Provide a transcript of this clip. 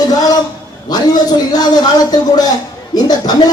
காலம் வரி வசூல் இல்லாத காலத்தில் கூட இந்த தமிழ.